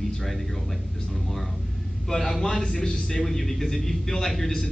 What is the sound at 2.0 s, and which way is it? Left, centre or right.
Speech, centre.